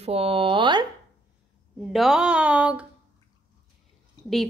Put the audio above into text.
For dog. D.